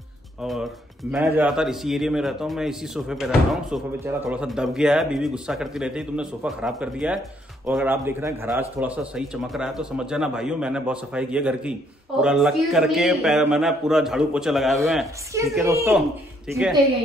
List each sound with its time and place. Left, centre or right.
0.4 s a man's voice: centre